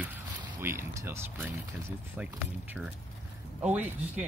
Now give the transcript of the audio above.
Wait until spring because it's like winter. Oh wait, just kidding.